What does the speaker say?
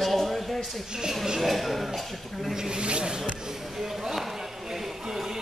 Gerçekten.